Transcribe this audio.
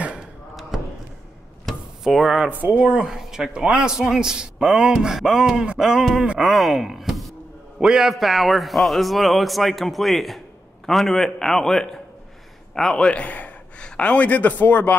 4 out of 4. Check the last ones. Boom, boom, boom, boom. We have power. Well, this is what it looks like complete. Conduit, outlet, outlet. I only did the 4 by.